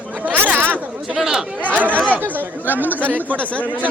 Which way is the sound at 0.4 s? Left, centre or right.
Right.